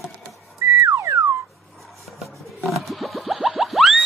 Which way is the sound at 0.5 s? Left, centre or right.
Right.